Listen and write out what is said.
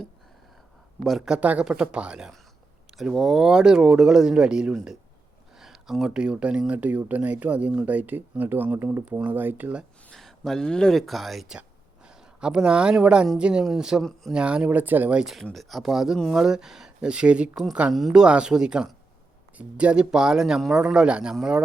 ബർക്കത്താക്കപ്പെട്ട പാലാണ്. ഒരുപാട് റോഡുകൾ ഇതിന്റെ അടിയിലുണ്ട്. അങ്ങോട്ട് യൂട്ടേൺ ഇങ്ങോട്ട് യൂട്ടേണായിട്ടും അത് ഇങ്ങോട്ടായിട്ട് ഇങ്ങോട്ടും അങ്ങോട്ടും ഇങ്ങോട്ടും പോണതായിട്ടുള്ള നല്ലൊരു കാഴ്ച. അപ്പോൾ ഞാനിവിടെ 5 നിമിഷം ഞാനിവിടെ ചിലവഴിച്ചിട്ടുണ്ട്. അപ്പോൾ അത് നിങ്ങൾ ശരിക്കും കണ്ടു ആസ്വദിക്കണം. ഇജ്ജാതി പാലം നമ്മളോടുണ്ടാവില്ല. നമ്മളോട്.